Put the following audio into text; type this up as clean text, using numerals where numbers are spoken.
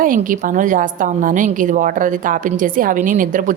ఇంక ఈ పనులు చేస్తూ ఉన్నాను. ఇంక ఇది వాటర్ అది తాపించేసి అవిని నిద్ర.